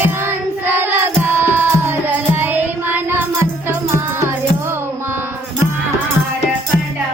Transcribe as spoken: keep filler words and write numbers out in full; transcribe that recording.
હંસ લગાર લઈ મન મંત માર્યો માં. મારકંડ.